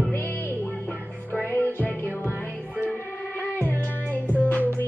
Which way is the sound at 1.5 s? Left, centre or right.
Left.